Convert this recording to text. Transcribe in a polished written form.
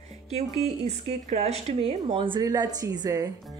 क्योंकि इसके क्रस्ट में मोज़रेला चीज़ है।